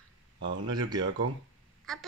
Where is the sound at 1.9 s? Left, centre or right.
Centre.